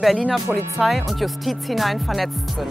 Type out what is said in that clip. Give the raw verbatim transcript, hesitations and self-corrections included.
Berliner Polizei und Justiz hinein vernetzt sind.